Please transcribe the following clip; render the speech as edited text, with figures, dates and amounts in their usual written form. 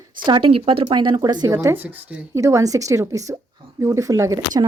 Starting 20 ರೂಪಾಯಿಂದನೂ ಕೂಡ ಸಿಗುತ್ತೆ. 160. ಇದು 160 ರುಪೀಸು. ಬ್ಯೂಟಿಫುಲ್ ಆಗಿದೆ, ಚೆನ್ನಾಗಿ.